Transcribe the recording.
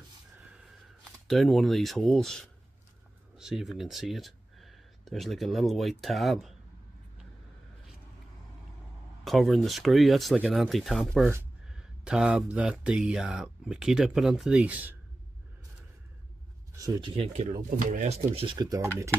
Down one of these holes, see if you can see it, there's like a little white tab covering the screw. That's like an anti-tamper tab that the Makita put onto these, so that you can't get it open. The rest of them's just got the ordinary